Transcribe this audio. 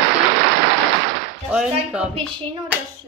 Das ist ein Cappuccino, das.